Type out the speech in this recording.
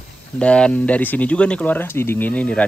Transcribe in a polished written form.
Dan dari sini juga nih keluarnya, didinginin di.